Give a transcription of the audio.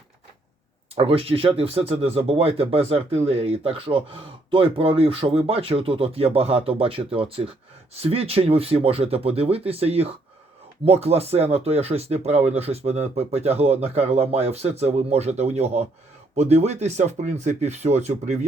Розчищати все це, не забувайте, без артилерії. Так що той прорив, що ви бачили, тут от є багато, бачите, оцих свідчень, ви всі можете подивитися їх. Мокласена, то я щось неправильно, щось мене потягло на Карла Мая. Все це ви можете у нього подивитися, в принципі, всю цю прив'язку.